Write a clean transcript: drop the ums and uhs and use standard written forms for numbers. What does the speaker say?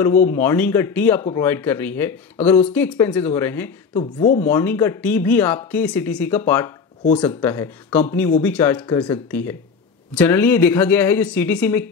वो मॉर्निंग का टी आपको प्रोवाइड कर रही है, अगर उसके एक्सपेंसेस हो रहे हैं तो वो मॉर्निंग का टी भी आपके सीटीसी का पार्ट हो सकता है, कंपनी वो भी चार्ज कर सकती है। जनरली ये देखा गया है जो सीटीसी में।